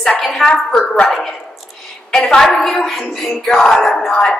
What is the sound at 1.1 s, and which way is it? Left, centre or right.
Speech, centre.